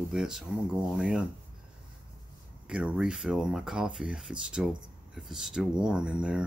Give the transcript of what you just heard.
Bit, so I'm gonna go on in, get a refill of my coffee if it's still warm in there.